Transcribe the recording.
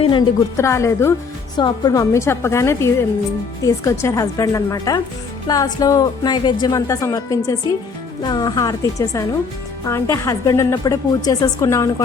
గుర్తు రాలేదు. సో అప్పుడు మమ్మీ చెప్పగానే తీసుకొచ్చారు హస్బెండ్ అనమాట. లాస్ట్లో నైవేద్యం అంతా సమర్పించేసి హారతి ఇచ్చేసాను. అంటే హస్బెండ్ ఉన్నప్పుడే పూజ చేసేసుకున్నాం అనుకో.